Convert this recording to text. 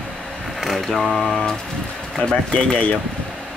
Rồi cho mấy bác chế dây vô.